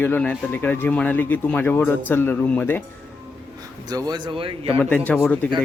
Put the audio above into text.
गेलो नाही, तर इकडे जी म्हणाली की तू माझ्याबरोबर चल रूममध्ये. जवळजवळ तर मग त्यांच्याबरोबर तिकडे.